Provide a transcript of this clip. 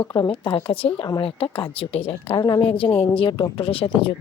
ক্রমে তার কাছেই আমার একটা কাজ জুটে যায়, কারণ আমি একজন এনজিও ডক্টরের সাথে যুক্ত।